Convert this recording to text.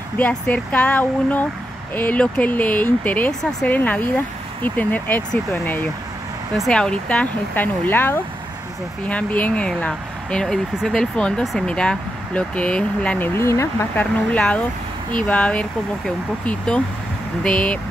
De hacer cada uno lo que le interesa hacer en la vida y tener éxito en ello. Entonces ahorita está nublado. Si se fijan bien en los edificios del fondo se mira lo que es la neblina. Va a estar nublado y va a haber como que un poquito de